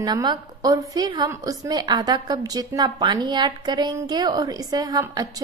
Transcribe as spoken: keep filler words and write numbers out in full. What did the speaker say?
नमक और फिर हम उसमें आधा कप जितना पानी ऐड करेंगे और इसे हम अच्छे।